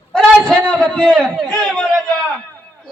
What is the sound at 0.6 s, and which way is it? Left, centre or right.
A man's voice, centre.